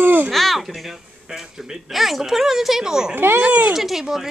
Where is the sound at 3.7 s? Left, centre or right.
Centre.